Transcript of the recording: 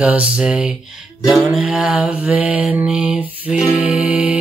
'Cause they don't have any fear.